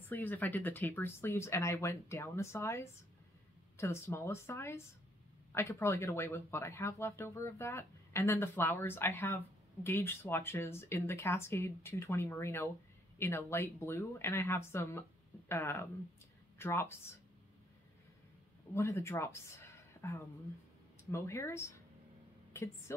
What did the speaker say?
Sleeves, if I did the tapered sleeves and I went down a size to the smallest size, I could probably get away with what I have left over of that. And then the flowers, I have gauge swatches in the Cascade 220 Merino in a light blue, and I have some drops, one of the drops, mohairs, Kidsilk.